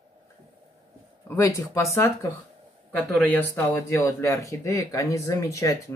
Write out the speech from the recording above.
В этих посадках, которые я стала делать для орхидеек, они замечательно.